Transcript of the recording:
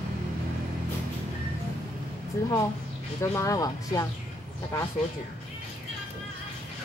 之后你就慢慢往下，再把它锁紧。